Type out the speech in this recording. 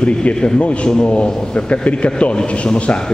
Che per noi sono, per i cattolici sono sacri.